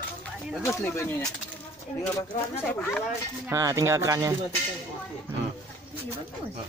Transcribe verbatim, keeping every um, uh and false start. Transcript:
Bagus nih banyunya. Ini apa? Nah, tinggal kerannya. Hmm.